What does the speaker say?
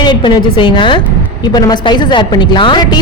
Marinate பண்ணி வச்சு செய்யுங்க. இப்போ நம்ம ஸ்பைசஸ் ஆட் பண்ணிக்கலாம்.